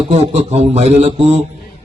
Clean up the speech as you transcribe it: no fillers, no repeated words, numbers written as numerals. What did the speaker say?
ఒక్క మహిళలకు.